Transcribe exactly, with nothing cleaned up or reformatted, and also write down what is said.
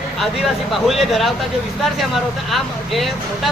આદિવાસી બાહુલ્ય ધરાવતા જે વિસ્તાર છે અમારો, તો આ જે મોટા.